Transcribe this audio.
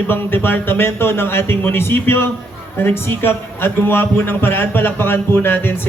Ibang departamento ng ating munisipyo na nagsikap at gumawa po ng paraan. Palakpakan po natin.